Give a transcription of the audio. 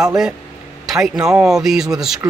Outlet. Tighten all these with a screw.